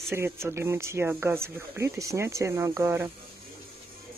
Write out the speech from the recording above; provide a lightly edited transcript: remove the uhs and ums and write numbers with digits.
Средство для мытья газовых плит и снятия нагара.